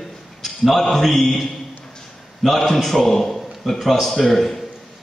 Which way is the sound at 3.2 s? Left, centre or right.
Centre.